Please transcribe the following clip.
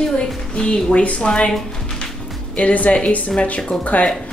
Like the waistline, it is that asymmetrical cut.